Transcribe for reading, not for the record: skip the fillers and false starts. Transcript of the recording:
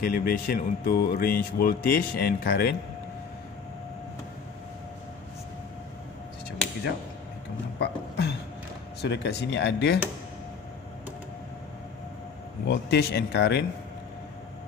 Calibration untuk range voltage and current. Saya cabut kejap, kamu nampak. So dekat sini ada voltage and current.